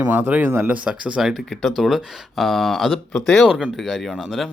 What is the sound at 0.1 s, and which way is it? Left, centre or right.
Speech, right.